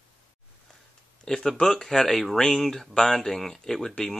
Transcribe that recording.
If the book had a ringed binding, it would be